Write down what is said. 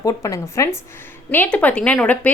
Support பண்ணுங்கள் friends. நேற்று பார்த்தீங்கன்னா என்னோட